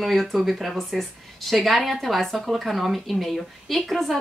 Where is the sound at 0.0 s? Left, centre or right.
Centre.